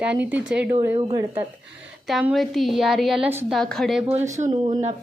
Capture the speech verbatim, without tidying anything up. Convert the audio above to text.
आणि तिचे डोळे उघडतात. त्यामुळे ती आर्यालासुद्धा खडे बोल सुनवून.